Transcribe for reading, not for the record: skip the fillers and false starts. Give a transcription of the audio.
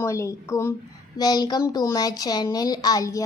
Alaikum. Welcome to my channel Alia.